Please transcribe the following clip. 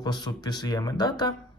Po prostu wpisujemy data.